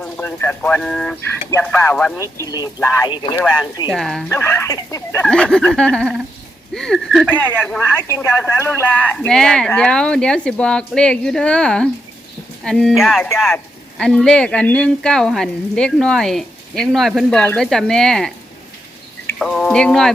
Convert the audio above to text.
บิ่งสะก่อน อย่าฟ้าวว่ามีกิเลสหลาย ก็เลยวาจั่งซี้ จ้า แม่อยากมากินข้าวซะลูกหละ แม่ เดี๋ยวสิบอกเลขอยู่เด้อ อัน จ้า จ้า อันเลขอัน 19 หั่น เด็กน้อยเพิ่นบอกเด้อจ้ะแม่ โอ้ เด็กน้อย